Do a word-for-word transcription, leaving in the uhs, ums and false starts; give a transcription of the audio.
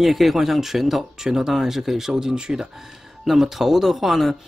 你也可以换上拳头，拳头当然是可以收进去的。那么头的话呢？